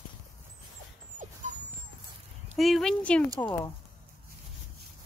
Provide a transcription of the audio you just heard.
Who are you whinging for?